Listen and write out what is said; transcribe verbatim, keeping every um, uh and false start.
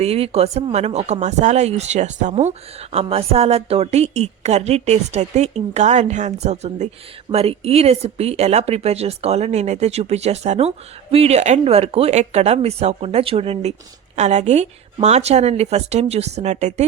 Gravy కోసం మనం ఒక మసాలా యూస్ చేస్తాము. ఆ మసాలా తోటి ఈ కర్రీ టేస్ట్ అయితే ఇంకా ఎన్హాన్స్ అవుతుంది. మరి ఈ రెసిపీ ఎలా ప్రిపేర్ చేసుకోవాలో నేనైతే చూపించేస్తాను. వీడియో ఎండ్ వరకు ఎక్కడ మిస్ అవ్వకుండా చూడండి. అలాగే మా ఛానల్ని ఫస్ట్ టైం చూస్తున్నట్టయితే.